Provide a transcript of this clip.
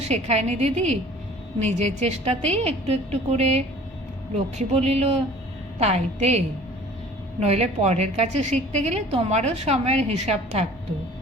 শেখায়নি দিদি, নিজের চেষ্টাতেই একটু একটু করে। লক্ষ্মী বলিল, তাইতে, নইলে পরের কাছে শিখতে গেলে তোমারও সময়ের হিসাব থাকতো।